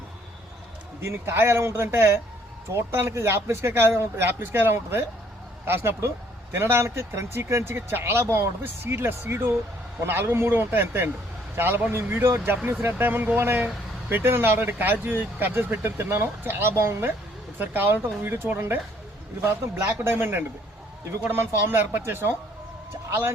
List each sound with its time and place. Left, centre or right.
1.0 s speech: right
20.1 s speech: right